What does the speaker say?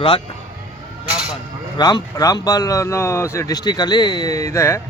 ರಾಂಬಾಲ್ ಅನ್ನೋ ಡಿಸ್ಟಿಕಲ್ಲಿ ಇದೆ.